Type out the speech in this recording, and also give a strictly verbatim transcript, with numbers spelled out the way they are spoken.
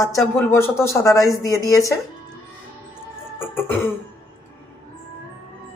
বাচ্চা ভুলবশত সাদা রাইস দিয়ে দিয়েছে।